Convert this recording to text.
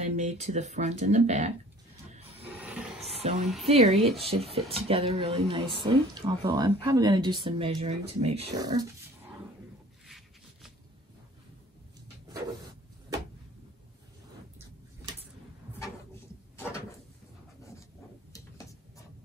I made to the front and the back. So in theory, it should fit together really nicely, although I'm probably going to do some measuring to make sure.